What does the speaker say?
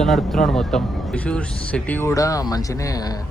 నడుపుతున్నాడు మొత్తం. త్రిశూర్ సిటీ కూడా మంచిగానే.